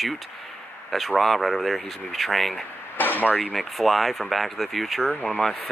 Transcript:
Shoot. That's Rob right over there. He's gonna be portraying Marty McFly from Back to the Future, one of my